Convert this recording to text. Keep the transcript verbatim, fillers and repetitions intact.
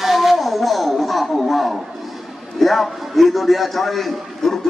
Oh, wow, wow, wow. Ya, itu dia coy.